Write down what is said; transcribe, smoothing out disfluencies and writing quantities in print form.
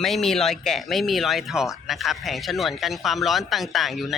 ไม่มีรอยแกะไม่มีรอยถอดนะครับแผงฉนวนกันความร้อนต่างๆ อยู่ใน